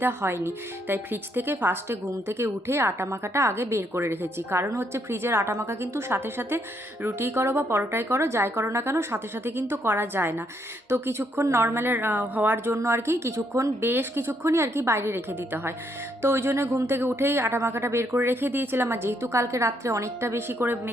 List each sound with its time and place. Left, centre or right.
0.0 s speech: right